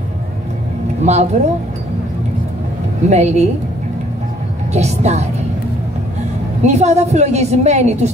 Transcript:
Μαύρο, μελί και στάρι. Νυφάδα φλογισμένη του.